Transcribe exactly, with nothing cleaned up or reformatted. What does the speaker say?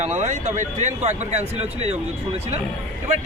জানা নাই, তবে ট্রেন কয়েকবার ক্যান্সেল হচ্ছিল এই অভিযোগ শুনেছিলাম। এবার।